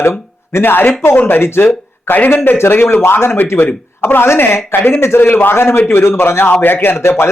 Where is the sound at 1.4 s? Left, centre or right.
Left.